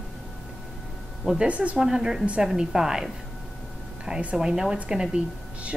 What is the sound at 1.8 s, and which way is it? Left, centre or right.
A woman's voice, centre.